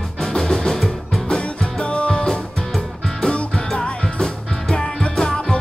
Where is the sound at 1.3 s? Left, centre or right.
Left.